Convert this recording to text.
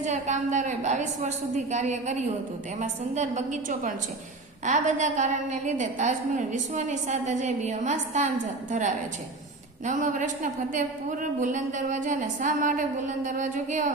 હજાર કામદારોએ 22 વર્ષ સુધી કાર્ય કર્યું હતું. તેમાં સુંદર બગીચો પણ છે. આ બધા કારણને લીધે તાજમહેલ વિશ્વની સાત અજાયબીઓમાં સ્થાન ધરાવે છે. નવમો પ્રશ્ન, ફતેહપુર બુલંદ દરવાજાને શા માટે બુલંદ દરવાજો કહેવામાં